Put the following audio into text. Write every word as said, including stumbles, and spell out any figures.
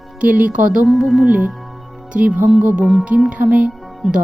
Kelly কদম্বমূলে Tribhanga Bankim ঠামে।